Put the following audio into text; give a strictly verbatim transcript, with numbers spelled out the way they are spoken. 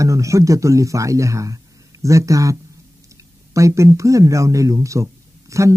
นุนฮุจญะตุลลิฟาอิลฮา ซะกาต ไปเป็นเพื่อนเราในหลุมศพท่าน